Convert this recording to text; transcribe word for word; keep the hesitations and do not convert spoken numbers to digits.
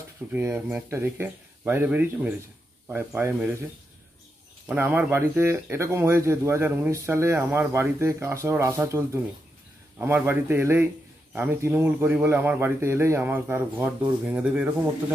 ম্যাটটা রেখে বাইরে বেরিয়েছে, মেরেছে, পায়ে পায়ে মেরেছে। মানে আমার বাড়িতে এরকম হয়েছে দু হাজার উনিশ সালে, আমার বাড়িতে কারোর আশা চলতো নি, আমার বাড়িতে এলেই, আমি তৃণমূল করি বলে আমার বাড়িতে এলেই আমার তার ঘর দোর ভেঙে দেবে, এরকম অত্যাচার।